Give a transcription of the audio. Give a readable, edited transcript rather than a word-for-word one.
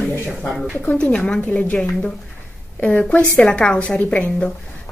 Riesce a farlo. E continuiamo anche leggendo. Questa è la causa, riprendo.